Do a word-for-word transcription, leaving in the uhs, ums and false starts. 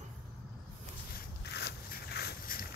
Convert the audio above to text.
(no speech)